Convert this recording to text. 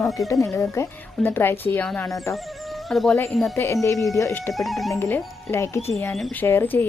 നോക്കിയിട്ട് നിങ്ങൾക്ക് ഒന്ന് ട്രൈ ചെയ്യാവുന്നതാണ് കേട്ടോ. അതുപോലെ ഇന്നത്തെ എന്റെ ഈ വീഡിയോ ഇഷ്ടപ്പെട്ടിട്ടുണ്ടെങ്കിൽ ലൈക്ക് ചെയ്യാനും ഷെയർ ചെയ്യാനും.